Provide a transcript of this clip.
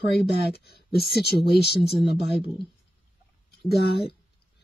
Pray back the situations in the Bible. God,